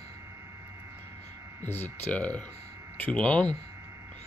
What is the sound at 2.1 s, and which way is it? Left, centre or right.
Speech, left.